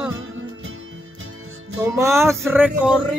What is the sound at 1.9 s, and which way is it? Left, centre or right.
Music, centre.